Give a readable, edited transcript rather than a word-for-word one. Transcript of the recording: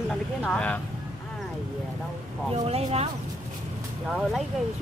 Này kia nọ. Ai về đâu còn vô lấy rau. Rồi lấy cái.